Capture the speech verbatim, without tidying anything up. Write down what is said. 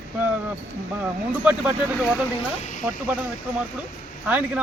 ఆ, ముందు పట్టి పట్టేటట్టు వదలడిన పట్టుబడిన విక్రమార్కుడు ఆయనకి.